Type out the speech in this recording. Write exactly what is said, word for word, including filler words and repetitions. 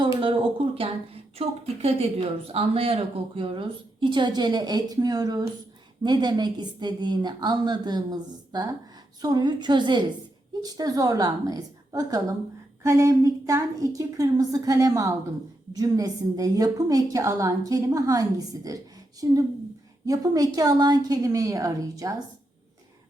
Soruları okurken çok dikkat ediyoruz, anlayarak okuyoruz. Hiç acele etmiyoruz. Ne demek istediğini anladığımızda soruyu çözeriz. Hiç de zorlanmayız. Bakalım, kalemlikten iki kırmızı kalem aldım cümlesinde yapım eki alan kelime hangisidir? Şimdi yapım eki alan kelimeyi arayacağız.